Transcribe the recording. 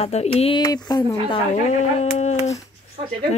Tau ib pawg no ntau.